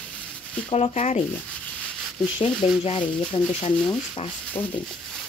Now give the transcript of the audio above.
E colocar areia. Encher bem de areia para não deixar nenhum espaço por dentro.